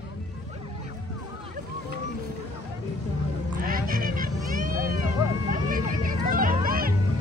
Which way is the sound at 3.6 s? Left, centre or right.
Right.